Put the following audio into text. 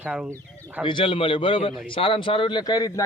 સારું. રિઝલ્ટ મળ્યું, બરોબર. સારામાં સારું એટલે કઈ રીતના?